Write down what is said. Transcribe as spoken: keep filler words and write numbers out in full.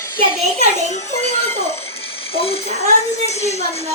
야, 내가 랭코여서 너무 잘하는 애들 만나.